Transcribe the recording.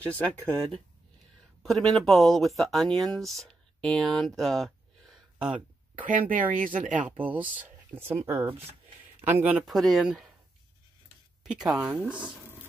As I could. Put them in a bowl with the onions and the cranberries and apples and some herbs. I'm going to put in pecans.